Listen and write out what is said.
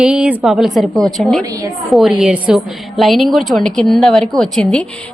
ఏ age పాపలకు సరిపోవచ్చండి? 4 years. Lining కూడా చూడండి, కింద వరకు వచ్చింది.